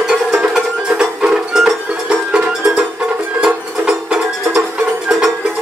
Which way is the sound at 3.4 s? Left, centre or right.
Centre.